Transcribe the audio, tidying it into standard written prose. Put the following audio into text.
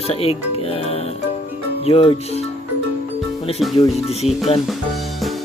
Sa egg, George. Ano si George Disikan?